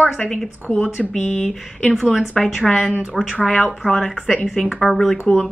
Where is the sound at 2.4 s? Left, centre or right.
Centre.